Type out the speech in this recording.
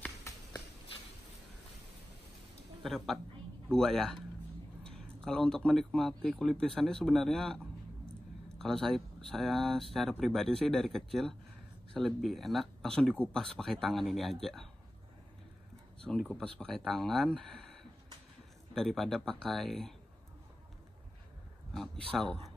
Kita dapat dua ya. Kalau untuk menikmati kulit pisangnya sebenarnya kalau saya secara pribadi sih dari kecil saya lebih enak langsung dikupas pakai tangan ini aja. Langsung dikupas pakai tangan daripada pakai pisau.